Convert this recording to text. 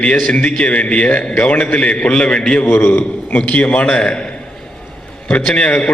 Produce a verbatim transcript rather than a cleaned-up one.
சிந்திக்க வேண்டிய, கவனத்திலே கொள்ள வேண்டிய ஒரு முக்கியமான பிரச்சனையாக.